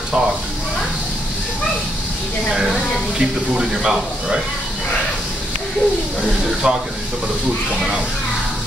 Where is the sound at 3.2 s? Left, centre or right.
Centre.